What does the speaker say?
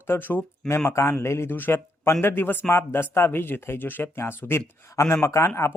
છું. મેં મકાન લઈ લીધું છે. 15 દિવસમાં દસ્તાવેજ થઈ જશે, ત્યાં સુધી અમને મકાન આપો.